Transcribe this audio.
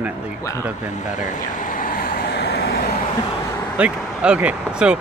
Definitely could have been better. Yeah. Like, okay, so